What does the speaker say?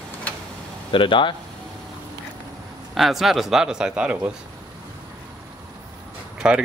Did it die? It's not as loud as I thought it was. Try to